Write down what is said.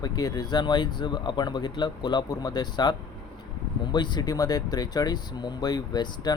पैकी region wise आपण बघितलं, कोल्हापूरमध्ये 7, मुंबई सिटीमध्ये 43, मुंबई वेस्टर्न.